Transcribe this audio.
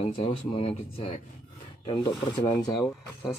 Jauh semuanya dicek. Dan untuk perjalanan jauh saya